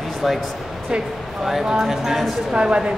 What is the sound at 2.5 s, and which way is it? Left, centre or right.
Speech, right.